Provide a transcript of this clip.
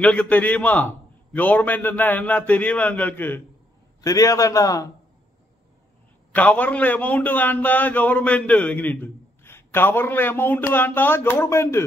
നിങ്ങൾക്ക് தெரியுமா கவர்மெண்ட் என்ன தெரியுமா? உங்களுக்கு தெரியாதாண்டா? കവറിലെ എമൗണ്ട് താണ്ടാ ഗവൺമെന്റ്. എങ്ങനെയുണ്ട്? കവറിലെ എമൗണ്ട് താണ്ടാ ഗവൺമെന്റ്.